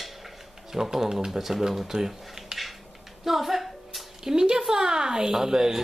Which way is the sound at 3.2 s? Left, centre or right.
Centre.